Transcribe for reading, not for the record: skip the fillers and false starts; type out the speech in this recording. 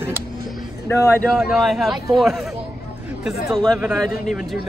No, I don't know. I have 4. Because it's 11, I didn't even do